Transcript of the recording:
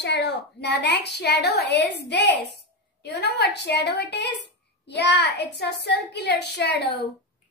Shadow. The next shadow is this. Do you know what shadow it is? Yeah, it's a circular shadow.